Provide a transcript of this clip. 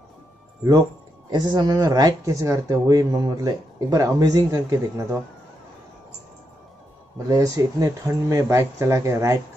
लोग ऐसे समय में राइड कैसे करते हैं वही मैं मतलब एक बार अमेजिंग करके देखना तो, मतलब ऐसे इतने ठंड में बाइक चला के राइड।